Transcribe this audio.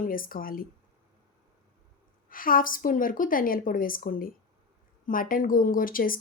వేసుకోవాలి. Half spoon వరకు ధనియాల పొడి వేసుకోండి. మటన్ గోంగూర.